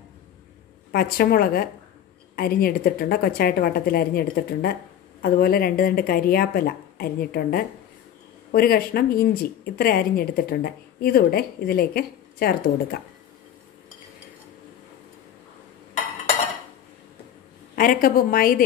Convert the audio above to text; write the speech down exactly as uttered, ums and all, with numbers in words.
പച്ചമുളക് അരിഞ്ഞെടുത്തിട്ടുണ്ട്, കൊച്ചായിട്ട് വട്ടത്തിൽ അരിഞ്ഞെടുത്തിട്ടുണ്ട്. അതുപോലെ രണ്ട് രണ്ട് കരിയാപ്പില അരിഞ്ഞിട്ടുണ്ട്. ഒരു കഷ്ണം ഇഞ്ചി ഇത്ര അരിഞ്ഞെടുത്തിട്ടുണ്ട്. ഇതൂടെ ഇതിലേക്ക് ചേർത്ത് കൊടുക്കാം. അരക്കപ്പ് മൈദ.